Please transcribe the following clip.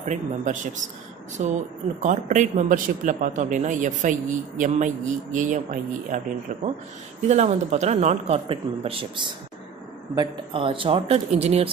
Corporate memberships. So corporate மெம்பர்ஷிப்பில் பார்த்தோம் அப்படின்னா எஃப்ஐஇ, MIE, AMIE அப்படின்னு இருக்கும். இதெல்லாம் வந்து பார்த்தோன்னா நான் corporate memberships. But chartered engineers.